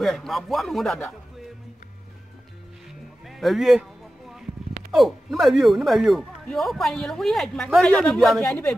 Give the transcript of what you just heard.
Hwɛ, maboa me ho dada. Mawie. Oh, ne mawie o, ne mawie o. Yo, kwan yere ho yɛ adwuma sɛ bɛyɛ bɛmu aduane.